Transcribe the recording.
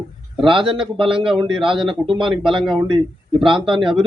రాజన్నకు బలంగా ఉండి, రాజన్న కుటుంబానికి బలంగా ఉండి ఈ ప్రాంతాన్ని అభివృద్ధి.